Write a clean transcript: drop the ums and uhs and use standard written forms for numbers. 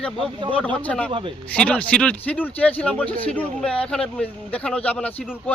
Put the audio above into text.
Board হচ্ছে না। Schedule schedule চেয়েছিলাম, বলছে শিডিউল এখানে দেখানো যাবে না, শিডিউল।